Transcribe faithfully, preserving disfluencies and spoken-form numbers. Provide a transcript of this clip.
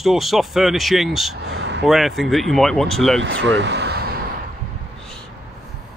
Store soft furnishings or anything that you might want to load through.